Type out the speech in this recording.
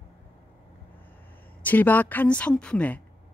질박한 성품에.